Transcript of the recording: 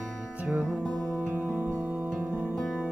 Through.